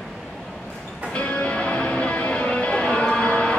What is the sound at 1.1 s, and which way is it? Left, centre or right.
Music, left.